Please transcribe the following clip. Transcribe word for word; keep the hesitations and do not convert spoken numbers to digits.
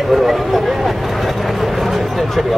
这里。